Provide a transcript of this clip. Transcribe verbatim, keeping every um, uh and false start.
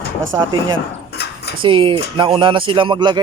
Nasa atin yan. Kasi nauna na sila maglagay.